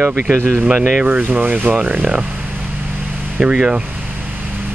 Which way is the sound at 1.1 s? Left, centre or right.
Right.